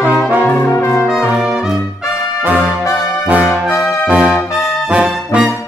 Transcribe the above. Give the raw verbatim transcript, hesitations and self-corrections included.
(no speech)